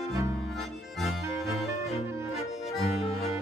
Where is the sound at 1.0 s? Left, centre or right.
Centre.